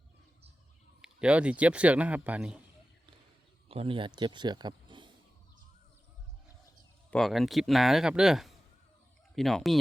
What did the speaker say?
เดี๋ยวที่เจ็บเสือกนะครับป่านนี้ ขออนุญาตเจ็บเสือกครับ พอกันคลิปหน้าเลยครับเด้อ พี่น้องมี